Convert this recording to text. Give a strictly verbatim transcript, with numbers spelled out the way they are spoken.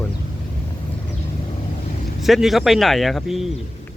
เส้นนี้เขาไปไหนอะครับพี่?